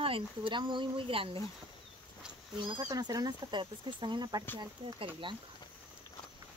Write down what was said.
Aventura muy muy grande. Vinimos a conocer unas cataratas que están en la parte alta de Cariblanco.